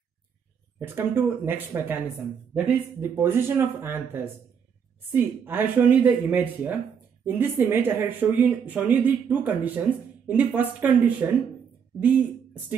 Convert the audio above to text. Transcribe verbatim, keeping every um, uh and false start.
Let's come to next mechanism, that is the position of anthers. See, I have shown you the image here. In this image, I have shown you, shown you the two conditions. In the first condition, the